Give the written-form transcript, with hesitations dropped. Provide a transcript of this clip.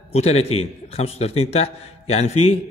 و30، 35 تحت، يعني في.